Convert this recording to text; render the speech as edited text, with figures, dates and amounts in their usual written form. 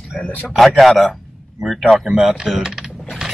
And it's okay. We were talking about the